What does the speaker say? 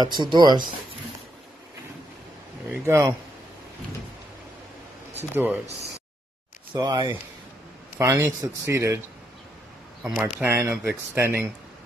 Two doors. There we go. Two doors. So I finally succeeded on my plan of extending.